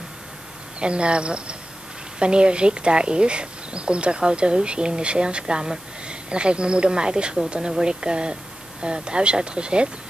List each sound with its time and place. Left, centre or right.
0.7 s speech: right